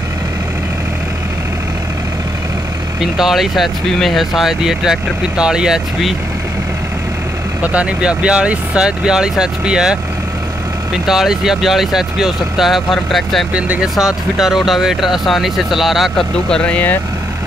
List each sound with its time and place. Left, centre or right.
3.0 s speech: centre
7.6 s speech: centre
13.5 s speech: centre
13.9 s speech: centre
16.4 s speech: centre